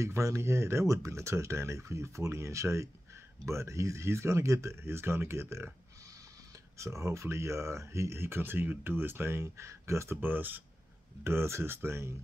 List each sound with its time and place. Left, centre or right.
0.0 s speech: right
6.0 s speech: right
10.2 s speech: right